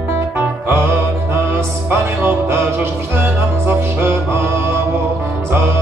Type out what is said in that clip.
Tak nas, Panie, obdarzasz, wżdy nam zawsze mało.